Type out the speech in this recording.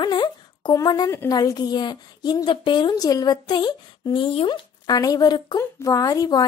குமணன் நல்கிய இந்த பெருஞ்செல்வத்தை நீயும் அனைவருக்கும் வாரி.